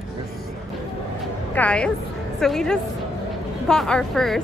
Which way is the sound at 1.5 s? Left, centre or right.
Centre.